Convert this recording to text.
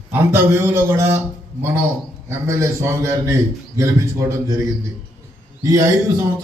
అంత వేవులో కూడా మనం ఎమ్మెల్యే స్వామి గారిని గెలిపించుకోవడం జరిగింది. ఈ 5 సంవత్సరాలు.